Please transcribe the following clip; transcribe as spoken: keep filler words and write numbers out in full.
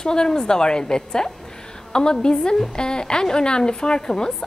Çalışmalarımız da var elbette. Ama bizim en önemli farkımız